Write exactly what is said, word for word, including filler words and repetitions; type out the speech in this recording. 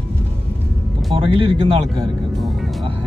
ഇപ്പോൾ പുറകിലിരിക്കുന്ന ആൾക്കാർക്ക് ഇപ്പോൾ.